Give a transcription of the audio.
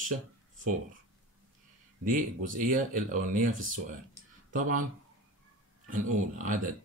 4. دي الجزئية الأولانية في السؤال. طبعا هنقول عدد.